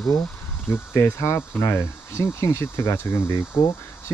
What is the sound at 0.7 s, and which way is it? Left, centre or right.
Speech, left.